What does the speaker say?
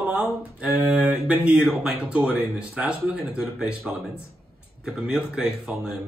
Allemaal. Ik ben hier op mijn kantoor in Straatsburg in het Europees Parlement. Ik heb een mail gekregen van